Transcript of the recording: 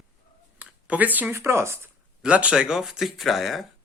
Powiedzcie mi wprost, dlaczego w tych krajach